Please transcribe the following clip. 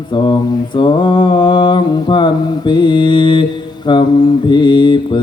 ส่อง 2,000 ปี คัมภีร์เป